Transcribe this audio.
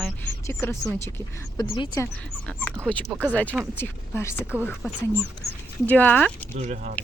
Ті красунчики. Подивіться, хочу показати вам цих персикових пацанів. Дя? Дуже гарно.